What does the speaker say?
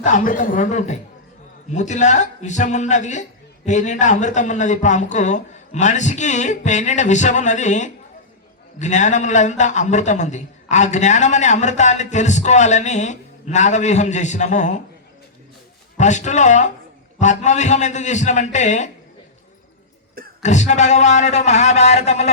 అమృతం రెండు ఉంటాయి. మూతిలో విషం ఉన్నది, పేనిండా అమృతం ఉన్నది పాముకు. మనిషికి పేనిండా విషం ఉన్నది, జ్ఞానములంతా అమృతం ఉంది. ఆ జ్ఞానం అనే అమృతాన్ని తెలుసుకోవాలని నాగవ్యూహం చేసినాము. ఫస్ట్లో పద్మవ్యూహం ఎందుకు చేసినామంటే, కృష్ణ భగవానుడు మహాభారతంలో.